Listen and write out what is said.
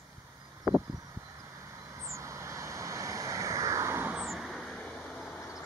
(no speech)